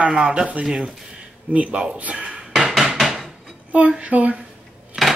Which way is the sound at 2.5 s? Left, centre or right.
Centre.